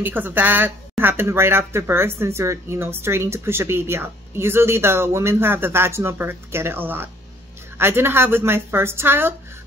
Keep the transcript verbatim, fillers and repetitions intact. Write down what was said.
Because of that, happened right after birth, since you're, you know, straining to push a baby out. Usually the women who have the vaginal birth get it a lot. I didn't have with my first child.